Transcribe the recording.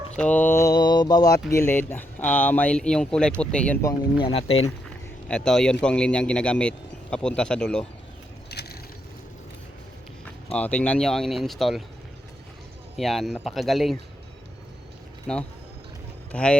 So bawat gilid, may yung kulay puti, yun po ang linya natin. Ito, yun po ang linyang ginagamit papunta sa dulo. Oh, tingnan nyo ang ini-install. Yan, napakagaling. No? Kahit